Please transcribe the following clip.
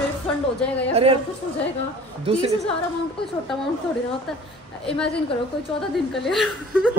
Refund हो जाएगा या फिर कुछ हो जाएगा। 30,000 अमाउंट कोई छोटा अमाउंट थोड़ी ना होता है। इमेजिन करो कोई 14 दिन का ले।